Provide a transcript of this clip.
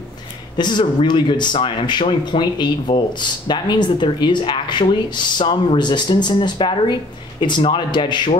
This is a really good sign. I'm showing 0.8 volts. That means that there is actually some resistance in this battery. It's not a dead short.